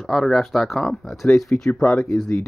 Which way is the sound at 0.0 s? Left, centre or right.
Centre.